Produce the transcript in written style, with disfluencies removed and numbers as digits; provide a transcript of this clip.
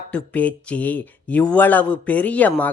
பேச்சே இவ்வளவு பெரிய.